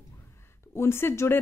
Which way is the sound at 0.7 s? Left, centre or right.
Left.